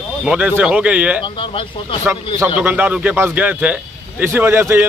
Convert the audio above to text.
महोदय से हो गई है। सब दुकानदार उनके पास गए थे, इसी वजह से ये।